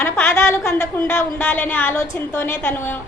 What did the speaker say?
మన పాదాలు కందకుండా ఉండాలనే ఆలోచనతోనే తను.